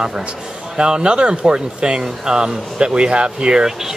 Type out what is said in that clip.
Conference. Now, another important thing that we have here